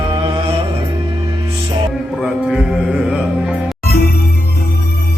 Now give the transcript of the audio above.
สองประเทือง